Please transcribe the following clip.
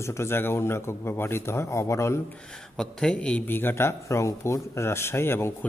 ছোট জায়গা অন্য একক ব্যবহৃত হয়। ওভারঅল অর্থে এই বিঘাটা রংপুর, রাজশাহী এবং খুলনা।